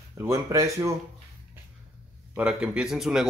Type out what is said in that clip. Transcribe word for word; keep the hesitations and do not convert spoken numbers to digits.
El buen precio para que empiecen su negocio.